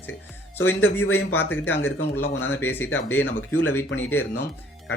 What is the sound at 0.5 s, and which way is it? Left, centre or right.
A man's voice, centre.